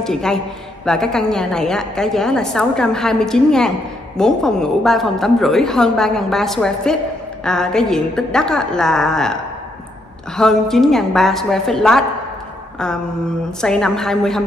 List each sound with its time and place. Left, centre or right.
0.0 s a woman's voice: centre
12.7 s a sound: centre
13.6 s a woman's voice: centre